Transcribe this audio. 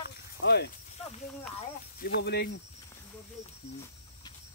Ơi. Yie mbuo Mbaling.